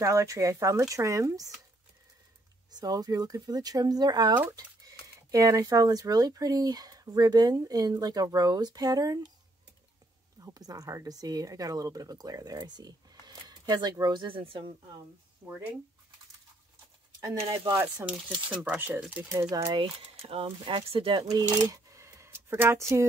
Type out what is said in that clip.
Dollar Tree, I found the trims. So if you're looking for the trims, they're out. And I found this really pretty ribbon in like a rose pattern. I hope it's not hard to see. I got a little bit of a glare there, I see. It has like roses and some wording. And then I bought just some brushes because I accidentally forgot to